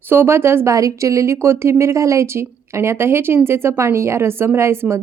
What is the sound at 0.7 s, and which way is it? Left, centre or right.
A woman's voice, right.